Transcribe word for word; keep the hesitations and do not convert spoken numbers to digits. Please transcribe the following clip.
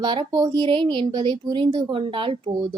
வரப்போகிறேன் என்பதை புரிந்து கொண்டால் போதும்.